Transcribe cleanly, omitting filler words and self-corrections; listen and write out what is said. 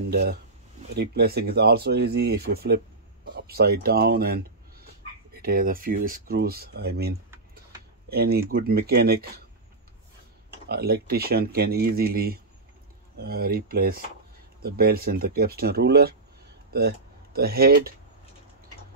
And replacing is also easy. If you flip upside down, and it has a few screws. I mean, any good mechanic, electrician can easily replace the belts in the capstan roller. The head.